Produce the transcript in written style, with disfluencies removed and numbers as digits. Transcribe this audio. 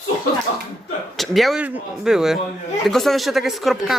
Białe już były. Tylko są jeszcze takie z kropkami.